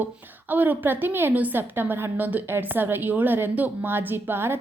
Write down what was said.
ಅವರು ಪ್ರತಿಮೆಯನ್ನು ಸೆಪ್ಟೆಂಬರ್ 11, 2007ರಂದು ಮಾಜಿ ಭಾರತ.